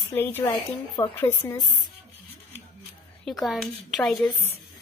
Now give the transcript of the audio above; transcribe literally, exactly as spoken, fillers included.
Slate writing for Christmas. You can try this.